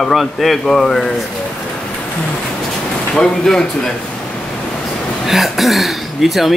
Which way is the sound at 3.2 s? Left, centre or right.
Centre.